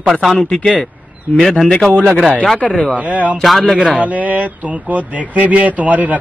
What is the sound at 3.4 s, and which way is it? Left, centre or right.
Speech, centre.